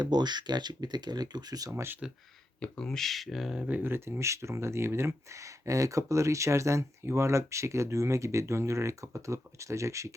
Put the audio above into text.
Boş, gerçek bir tekerlek yok, süs amaçlı yapılmış ve üretilmiş durumda diyebilirim. Kapıları içeriden yuvarlak bir şekilde düğme gibi döndürerek kapatılıp açılacak şekilde.